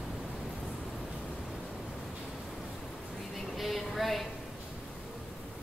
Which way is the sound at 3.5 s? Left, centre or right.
Centre.